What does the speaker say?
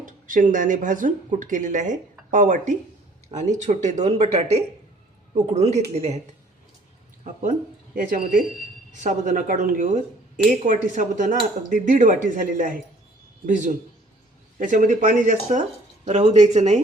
शेंगदाणे भाजून कूट केलेले आहे पाववाटी आणि छोटे 2 बटाटे उकडून घेतलेले आहेत. आपण याच्यामध्ये साबुदाणा काढून घेऊ. एक वाटी साबुदाणा अगदी 1.5 वाटी झालेला आहे भिजून. त्याच्यामध्ये पाणी जास्त राहू द्यायचं नाही.